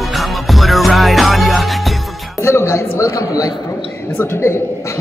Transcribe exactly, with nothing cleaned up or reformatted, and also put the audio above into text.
I'ma put a ride on ya. Hello guys, welcome to Life Pro. And so today